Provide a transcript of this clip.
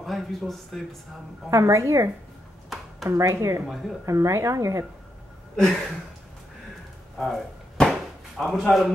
Why are you supposed to stay beside me? I'm right here. I'm right here. On my hip. I'm right on your hip. All right. I'm gonna try to.